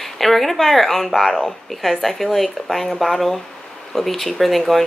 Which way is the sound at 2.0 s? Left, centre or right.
Centre.